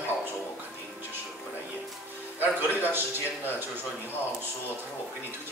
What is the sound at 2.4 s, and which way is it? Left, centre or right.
A man's voice, right.